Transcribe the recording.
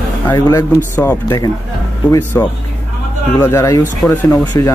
আর এগুলো একদম সফট, দেখেন খুবই সফট। এগুলো যারা ইউজ করেছেন অবশ্যই।